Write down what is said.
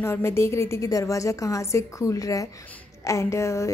और मैं देख रही थी कि दरवाज़ा कहाँ से खुल रहा है। एंड।